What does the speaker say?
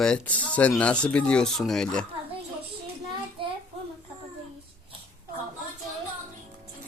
Evet, sen nasıl biliyorsun öyle? Kapalı yeşil nerede? Bunu kapalı yeşil.